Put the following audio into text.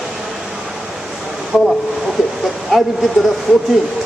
Column. Okay, but I will give the rest 14.